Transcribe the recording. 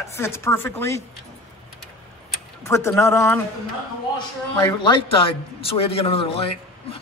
Fits perfectly. Put the nut on. The nut and the washer on. My light died, so we had to get another light.